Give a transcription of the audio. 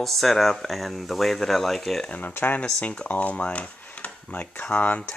Set up and the way that I like it, and I'm trying to sync all my contacts.